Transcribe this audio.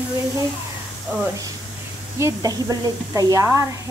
हुए हैं और ये दही बल्ले तैयार है।